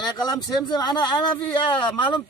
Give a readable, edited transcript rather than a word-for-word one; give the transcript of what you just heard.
كلام same same. أنا في معلوم.